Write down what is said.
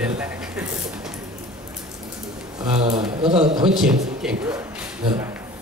แล้วก็ทำให้เขียนเก่งด้วยนะ